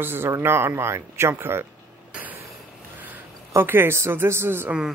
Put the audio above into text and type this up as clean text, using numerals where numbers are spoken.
Are not on mine. Jump cut. Okay, so this is,